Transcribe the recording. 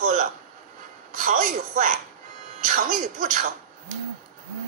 了，好与坏，成与不成。